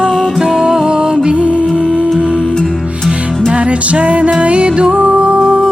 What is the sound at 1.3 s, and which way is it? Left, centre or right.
Music, right.